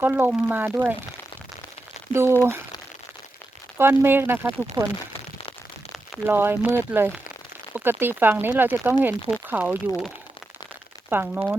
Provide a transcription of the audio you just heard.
ก็ลมมาด้วย ดู ก้อนเมฆนะคะทุกคน ลอยมืดเลย ปกติฝั่งนี้เราจะต้องเห็นภูเขาอยู่ ฝั่งโน้น